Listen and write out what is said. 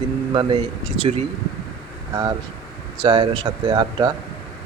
দিন মানে খিচুড়ি আর চায়ের সাথে আড্ডা।